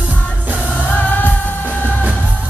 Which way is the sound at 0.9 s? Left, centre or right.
Left.